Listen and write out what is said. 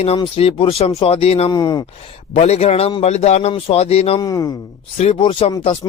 శ్రీపురుషం స్వాధీనం బలిగ్రహణం బలిదానం స్వాధీనం శ్రీపురుషం తస్మై.